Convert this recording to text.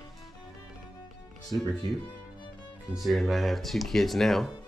Super cute, considering I have two kids now.